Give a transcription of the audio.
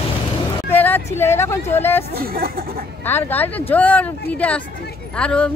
পেরাচ্ছিল, এরকম চলে এসছি, আর গাড়িটা জোর পিঠে আসছে আর।